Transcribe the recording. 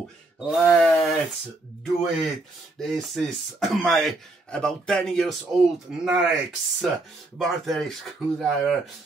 Let's do it. This is my about 10 years old Narex battery screwdriver.